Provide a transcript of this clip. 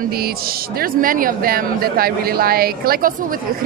Mandic. There's many of them that I really like. Like also with